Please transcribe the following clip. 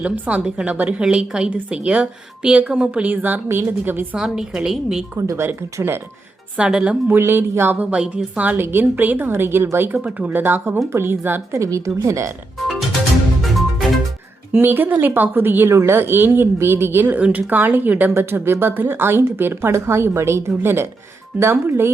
சந்தேக நபர்களை கைது செய்ய பியகம போலீசார் மேலதிக விசாரணைகளை மேற்கொண்டு வருகின்றனர். சடலம் முல்லேரியாவ வைத்தியசாலையின் பிரேத அறையில் வைக்கப்பட்டுள்ளதாகவும் போலீசார் தெரிவித்துள்ளனர். மிகதலை பகுதியில் உள்ள ஏனியன் வீதியில் இன்று காலை இடம்பெற்ற விபத்தில் 5 பேர் படுகாயமடைந்துள்ளனர். தம்புள்ளை